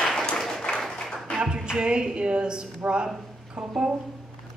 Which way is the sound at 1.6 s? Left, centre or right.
Right.